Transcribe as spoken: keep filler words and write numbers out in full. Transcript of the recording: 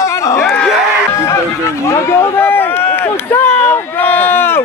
Go, Goldie! Go down! Go!